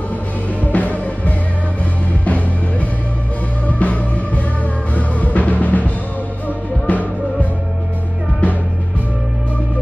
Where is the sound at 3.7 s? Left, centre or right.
Left.